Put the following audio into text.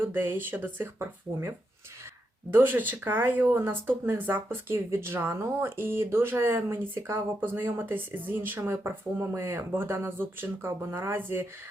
Людей щодо цих парфумів. Дуже чекаю наступних запусків від Жану, і дуже мені цікаво познайомитись з іншими парфумами Богдана Зубченка, бо наразі